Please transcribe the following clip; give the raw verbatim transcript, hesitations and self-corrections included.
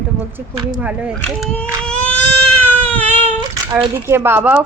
তো বলছে খুবই ভালো হয়েছে। আর ওদিকে বাবাও।